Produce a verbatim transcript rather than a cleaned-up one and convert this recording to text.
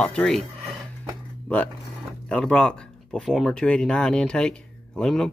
Three. But Edelbrock Performer two eighty-nine intake, aluminum.